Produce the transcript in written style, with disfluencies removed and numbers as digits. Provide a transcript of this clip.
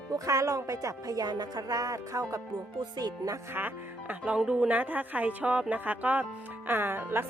ลูกค้าลองไปจับพญานาคราชเข้ากับหลวงปู่สิทธิ์นะคะ ลองดูนะถ้าใครชอบนะคะ ก็ ลัก